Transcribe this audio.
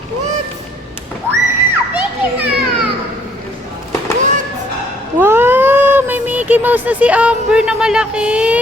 What? Wow! May Mickey Mouse na si Amber na malaki.